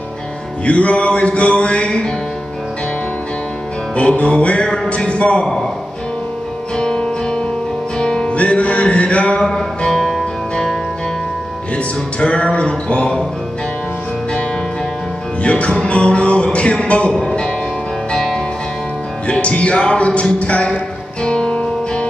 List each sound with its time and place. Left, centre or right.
0.7 s music: left
3.9 s music: left
6.8 s music: centre
8.3 s music: left
9.4 s music: centre
11.7 s music: left
15.4 s music: left
17.1 s music: centre
19.2 s music: left
21.2 s music: left